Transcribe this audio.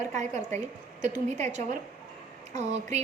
काय करता येईल, तर तुम्ही त्याच्यावर क्रीम.